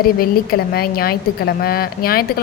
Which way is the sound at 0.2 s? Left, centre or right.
Left.